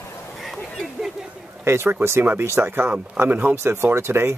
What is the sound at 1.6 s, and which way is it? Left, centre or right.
Speech, right.